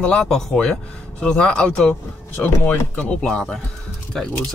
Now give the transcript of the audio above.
De laadpaal gooien, zodat haar auto dus ook mooi kan opladen. Kijk, hoe het is.